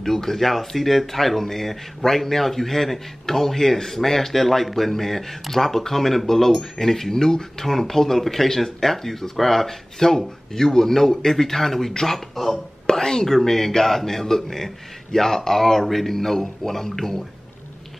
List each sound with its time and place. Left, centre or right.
0.0 s speech: centre